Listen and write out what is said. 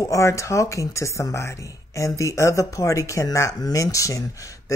You are talking to somebody and the other party cannot mention the